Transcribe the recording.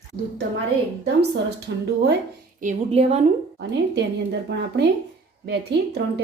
દૂધ તમારે એકદમ સરસ ઠંડુ હોય એવું જ લેવાનું અને તેની અંદર પણ આપણે 2થી 3.